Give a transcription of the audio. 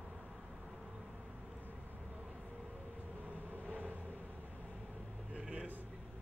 It is.